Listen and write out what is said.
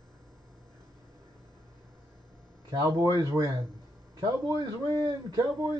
Cowboys win. Cowboys win. Cowboys.